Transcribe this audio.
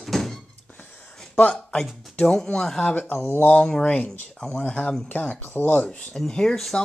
But I don't want to have it a long range. I want to have them kind of close. And here's some.